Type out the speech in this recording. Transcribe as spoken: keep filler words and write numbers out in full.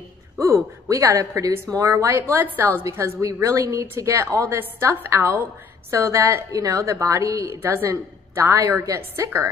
Ooh, we gotta produce more white blood cells because we really need to get all this stuff out so that, you know, the body doesn't die or get sicker.